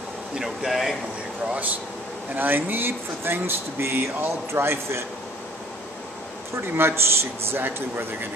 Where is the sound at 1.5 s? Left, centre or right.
Right.